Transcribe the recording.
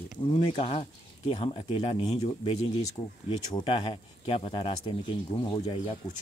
उन्होंने कहा कि हम अकेला नहीं जो भेजेंगे इसको, ये छोटा है, क्या पता रास्ते में कहीं गुम हो जाए या कुछ।